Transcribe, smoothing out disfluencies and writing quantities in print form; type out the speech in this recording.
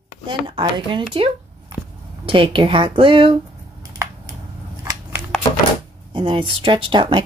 Then all you're going to do, take your hot glue, and then I stretched out my